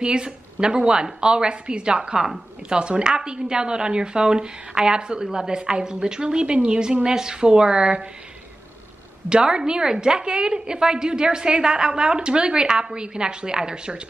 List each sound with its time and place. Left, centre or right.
0.0 s a woman's voice: right
9.3 s a woman's voice: right